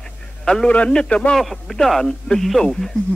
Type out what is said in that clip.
Allura nitimgħuh b'dan, bis-suf.